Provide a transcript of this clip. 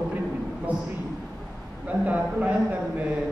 Treatment plus 3. يبقى انت هتقول العيان ده.